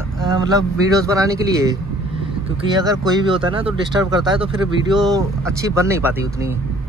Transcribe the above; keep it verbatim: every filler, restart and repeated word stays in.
आ, मतलब वीडियोस बनाने के लिए, क्योंकि अगर कोई भी होता है ना तो डिस्टर्ब करता है, तो फिर वीडियो अच्छी बन नहीं पाती उतनी।